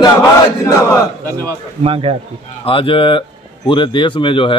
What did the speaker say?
मांग है आपकी? आज पूरे देश में जो है।